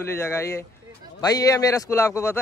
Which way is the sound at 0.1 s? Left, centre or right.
Centre.